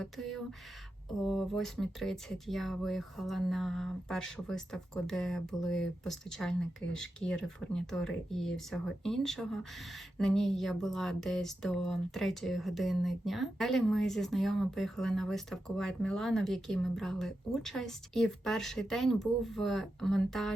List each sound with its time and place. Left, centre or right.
0.0 s speech: centre